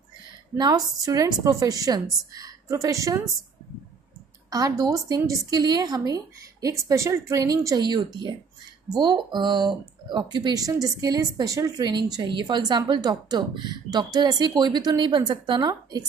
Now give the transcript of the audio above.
Now students, professions. Professions are those thing जिसके लिए हमें एक स्पेशल ट्रेनिंग चाहिए होती है, वो ऑक्यूपेशन जिसके लिए स्पेशल ट्रेनिंग चाहिए। For example doctor, doctor ऐसे ही कोई भी तो नहीं बन सकता ना, एक।